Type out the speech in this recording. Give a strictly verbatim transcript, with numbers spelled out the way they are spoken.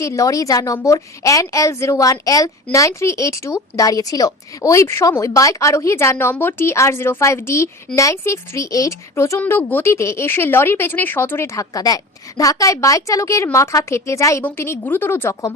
Lorry, যার নম্বর N L zero one L nine three eight two দাঁড়িয়েছিল। ওই সময় বাইক আরোহী, যার নম্বর T R zero five D nine six three eight, প্রচণ্ড গতিতে এসে লরির পেছনে সজোরে ধাক্কা দেয়। ধাক্কায় বাইক চালকের মাথা থেতলে যায় এবং তিনি গুরুতর জখম।